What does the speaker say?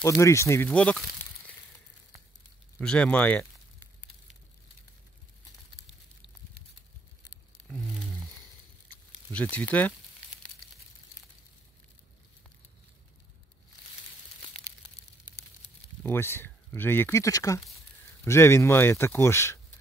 Однорічний відводок. Вже має. Вже цвіте. Ось, вже є квіточка. Вже він має також.